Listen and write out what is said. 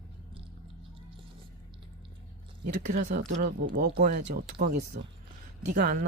이렇게라서 먹어야지 어떡하겠어. 네가 안.